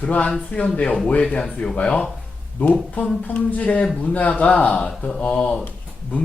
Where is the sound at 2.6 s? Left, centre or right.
Left; by 5.2 s centre.